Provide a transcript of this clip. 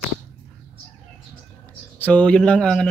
So yun lang ang ano.